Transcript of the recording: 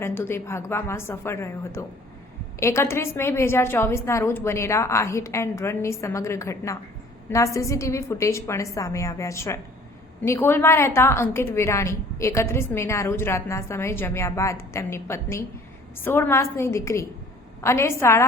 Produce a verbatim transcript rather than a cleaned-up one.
પરંતુ તે ભાગવામાં સફળ રહ્યો હતો. એકત્રીસ મે બે હજાર ચોવીસના રોજ બનેલા આ હિટ એન્ડ રનની સમગ્ર ઘટનાના સીસીટીવી ફૂટેજ પણ સામે આવ્યા છે. નિકોલમાં રહેતા અંકિત વિરાણી એકત્રીસ મેના રોજ રાતના સમયે જમ્યા બાદ તેમની પત્ની, સોળ માસની દીકરી અને સાડા